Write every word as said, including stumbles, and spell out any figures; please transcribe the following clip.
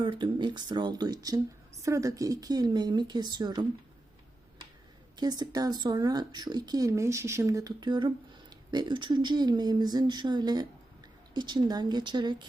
Ördüm ilk sıra olduğu için sıradaki iki ilmeğimi kesiyorum. Kestikten sonra şu iki ilmeği şişimde tutuyorum ve üçüncü ilmeğimizin şöyle içinden geçerek.